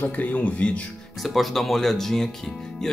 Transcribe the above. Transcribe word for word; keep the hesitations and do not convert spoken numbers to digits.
Já criei um vídeo que você pode dar uma olhadinha aqui. E